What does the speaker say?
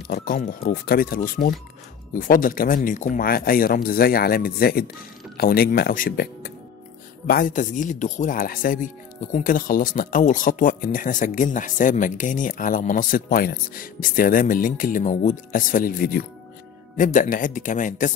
أرقام وحروف capital و small، ويفضل كمان إن يكون معاه أي رمز زي علامة زائد أو نجمة أو شباك. بعد تسجيل الدخول على حسابي نكون كده خلصنا أول خطوة، إن إحنا سجلنا حساب مجاني على منصة باينانس باستخدام ال link اللي موجود أسفل الفيديو. نبدأ نعد كمان.